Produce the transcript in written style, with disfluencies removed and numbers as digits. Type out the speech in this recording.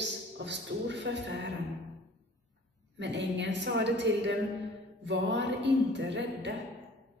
Av stor förfäran. Men ängeln sade till dem: Var inte rädda.